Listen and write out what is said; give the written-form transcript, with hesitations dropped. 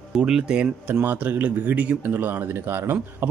ചൂടിൽ തേൻ തന്മാത്രകൾ വിഘടിക്കും എന്നുള്ളതാണ് ഇതിന് കാരണം. അപ്പോൾ